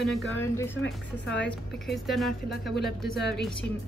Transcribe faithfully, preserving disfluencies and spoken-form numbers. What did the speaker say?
I'm gonna go and do some exercise because then I feel like I will have deserved eating.